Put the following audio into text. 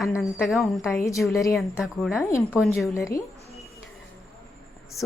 అన్నంతగా ఉంటాయి జ్యువెలరీ అంతా కూడా, ఇంపోన్ జ్యువెలరీ.